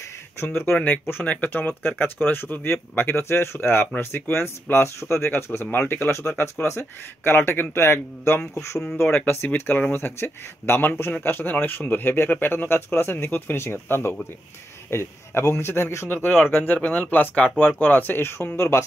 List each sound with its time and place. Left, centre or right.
0.7 s speech: centre; by 18.9 s left